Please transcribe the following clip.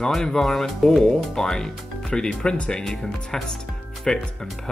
Environment or by 3D printing, you can test, fit and